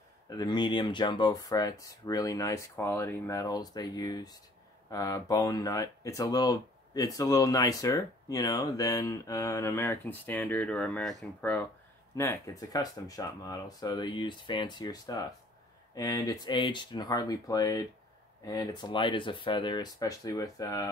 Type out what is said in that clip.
The medium jumbo frets, really nice quality metals they used. Bone nut. It's a little nicer, you know, than an American Standard or American Pro neck. It's a custom shop model, so they used fancier stuff. And it's aged and hardly played, and it's light as a feather, especially with